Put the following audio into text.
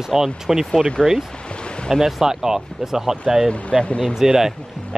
On 24 degrees, and that's like, oh, that's a hot day back in NZ, eh?